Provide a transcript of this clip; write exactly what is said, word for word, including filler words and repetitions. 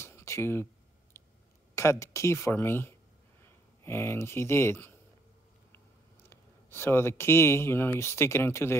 to cut the key for me, and he did. So the key, you know, you stick it into the